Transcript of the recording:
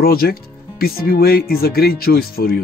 Project, PCBWay is a great choice for you.